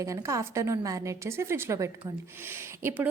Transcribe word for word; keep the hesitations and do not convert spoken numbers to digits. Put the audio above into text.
కనుక afternoon marinate చేసి ఫ్రిడ్జ్లో పెట్టుకోండి. ఇప్పుడు.